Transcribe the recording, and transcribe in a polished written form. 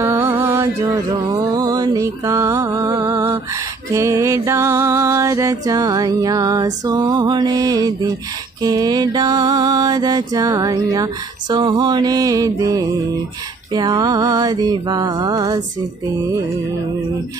जो रौनकां खेडां रचाइयां सोहने दे, खेडां रचाइयां सोहने दे प्यार वास्ते।